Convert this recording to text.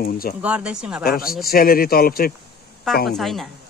गर्दैछौँ। अब तर स्यालेरी तलब चाहिँ पाएको छैन।